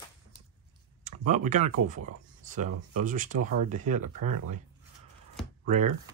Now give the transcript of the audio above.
But we got a cold foil, so those are still hard to hit, apparently. Rare.